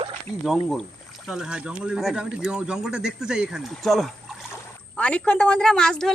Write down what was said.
কি জঙ্গল। চলো, হ্যাঁ জঙ্গলের ভিতরে আমি একটু জঙ্গলটা দেখতে চাই এখানে। চলো। অনেকক্ষণ তো বন্ধুরা মাছ।